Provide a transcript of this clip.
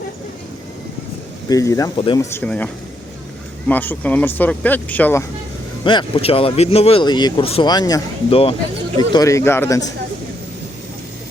Підійдемо, подивимося трішки на нього. Маршрутка номер 45 почала, ну як почала, відновили її курсування до Вікторії Гарденс.